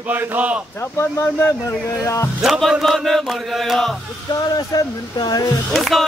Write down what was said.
था। जापान मार में मर गया, जापान मार में मर गया। उसका राशन मिलता है, उसका।